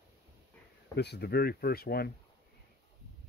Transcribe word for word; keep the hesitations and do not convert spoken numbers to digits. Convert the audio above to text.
This is the very first one.